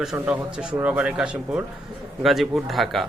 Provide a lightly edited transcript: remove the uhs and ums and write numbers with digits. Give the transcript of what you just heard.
লোকেশনটা হচ্ছে সুরাবাড়ি, কাশিমপুর, গাজীপুর, ঢাকা।